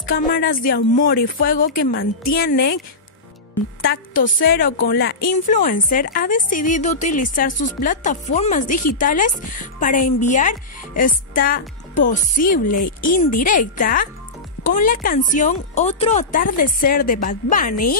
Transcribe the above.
Cámaras de amor y fuego que mantienen contacto cero con la influencer, ha decidido utilizar sus plataformas digitales para enviar esta posible indirecta con la canción Otro Atardecer de Bad Bunny.